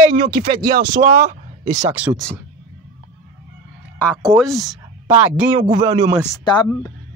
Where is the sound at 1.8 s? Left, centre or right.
Centre.